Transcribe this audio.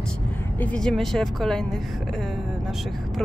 I widzimy się w kolejnych naszych